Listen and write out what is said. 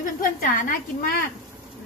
เพื่อนๆจ๋าน่ากินมาก